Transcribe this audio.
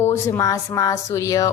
પોષ માસમાં સૂર્ય.